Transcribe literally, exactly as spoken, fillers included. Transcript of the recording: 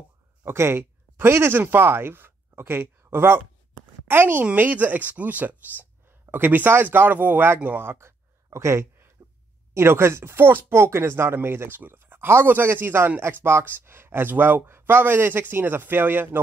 Okay, PlayStation five, okay, without any major exclusives, okay, besides God of War Ragnarok, okay, you know, because Forspoken is not a major exclusive. Hogwarts Legacy is on Xbox as well. Final Fantasy sixteen is a failure. No.